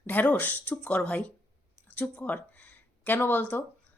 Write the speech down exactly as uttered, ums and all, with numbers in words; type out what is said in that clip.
ঢ্যাঁড়স, চুপ কর ভাই, চুপ কর। কেন বলতো?